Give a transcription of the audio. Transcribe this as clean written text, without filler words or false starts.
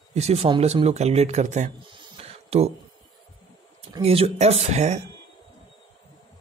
इसी फॉर्मूले से हम लोग कैलकुलेट करते हैं। तो ये जो F है।